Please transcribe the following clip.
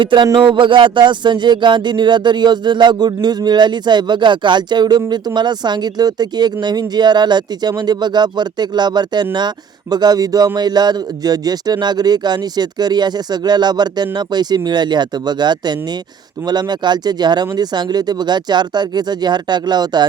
मित्रांनो बघा, आता संजय गांधी निराधार योजनेला गुड न्यूज मिळालीच आहे. बघा, कालच्या व्हिडिओमध्ये तुम्हाला सांगितलं होतं की एक नवीन GR आला, तिच्यामध्ये बघा प्रत्येक लाभार्थ्यांना बघा विधवा महिला, ज्येष्ठ नागरिक आणि शेतकरी अशा सगळ्या लाभार्थ्यांना पैसे मिळाले आहेत. बघा, त्यांनी तुम्हाला मी कालच्या जाहिरामध्ये सांगितले होते. बघा, 4 तारखेचा जाहीर टाकला होता.